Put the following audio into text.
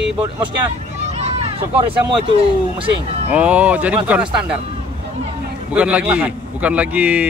Maksudnya sokori semua itu mesin. Oh, jadi bukan standar. Bukan lagi.